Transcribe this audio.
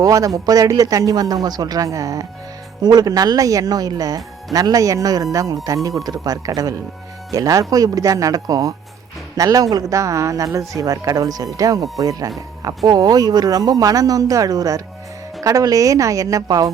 அந்த 30 அடியில் தண்ணி வந்தவங்க சொல்கிறாங்க, உங்களுக்கு நல்ல எண்ணம் இல்லை, நல்ல எண்ணம் இருந்தால் உங்களுக்கு தண்ணி கொடுத்துருப்பார் கடவுள், எல்லாருக்கும் இப்படி தான் நடக்கும், நல்லவங்களுக்கு தான் நல்லது செய்வார் கடவுள் சொல்லிட்டு அவங்க போயிடுறாங்க. அப்போது இவர் ரொம்ப மனம் நொந்து அழுகுறாரு, கடவுளே நான் என்ன பாவம்